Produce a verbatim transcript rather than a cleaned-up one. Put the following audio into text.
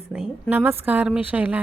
नाही. नमस्कार, मी शैला.